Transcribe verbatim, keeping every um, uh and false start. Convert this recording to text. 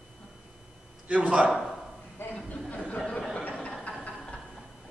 It was like,